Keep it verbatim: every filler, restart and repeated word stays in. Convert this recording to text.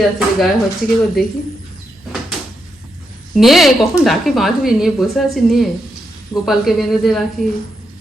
যাচ্ছে রে, গায়ে হচ্ছে কি এবার দেখি। নে, কখন রাখি বাঁধবি, নিয়ে বসে আছি, নিয়ে গোপালকে বেঁধে দিয়ে রাখি।